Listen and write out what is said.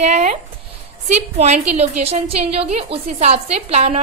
है, सिर्फ पॉइंट की लोकेशन चेंज होगी, उस हिसाब से प्लान।